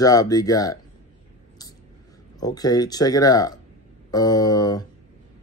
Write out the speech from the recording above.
Job they got. Okay, check it out.